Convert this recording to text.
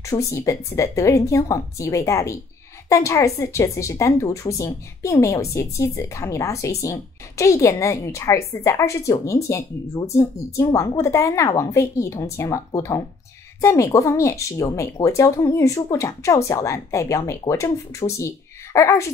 出席本次的德仁天皇即位大礼。但查尔斯这次是单独出行，并没有携妻子卡米拉随行。这一点呢，与查尔斯在29年前与如今已经亡故的戴安娜王妃一同前往不同。在美国方面，是由美国交通运输部长赵小兰代表美国政府出席，而